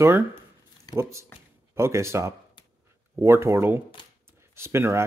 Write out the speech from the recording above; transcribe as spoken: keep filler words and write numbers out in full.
Whoops. Pokestop, Wartortle, Spinarak.